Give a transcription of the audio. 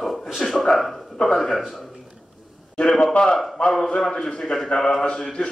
Εσείς το κάνατε, δεν το έκανε κανείς άλλος. Κύριε Παπά, μάλλον δεν αντιληφθήκατε καλά να συζητήσουμε.